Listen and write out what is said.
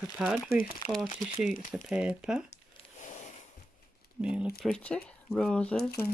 Pad with 40 sheets of paper. Really pretty. Roses and